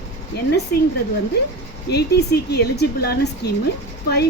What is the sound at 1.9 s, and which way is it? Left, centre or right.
Speech, left.